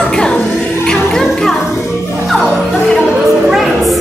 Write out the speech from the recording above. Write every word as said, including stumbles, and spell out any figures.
Come, come, come, come. Oh, look at all those bright.